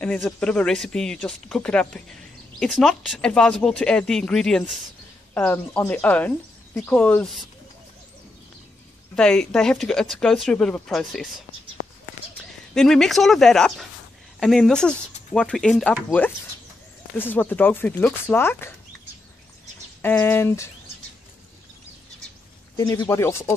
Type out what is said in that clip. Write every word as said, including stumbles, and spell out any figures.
And there's a bit of a recipe, you just cook it up. It's not advisable to add the ingredients, um, on their own because they, they have to go, to go through a bit of a process. Then we mix all of that up, and then this is what we end up with. This is what the dog food looks like. And then everybody also